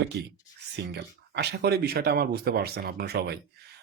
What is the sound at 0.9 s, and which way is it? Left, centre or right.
Speech, right.